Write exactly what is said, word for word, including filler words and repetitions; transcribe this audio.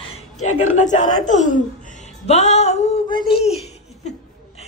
क्या करना चाह रहा है तू? बाहुबली।